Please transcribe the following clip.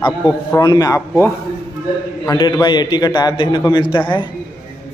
आपको फ्रंट में आपको 100/80 का टायर देखने को मिलता है।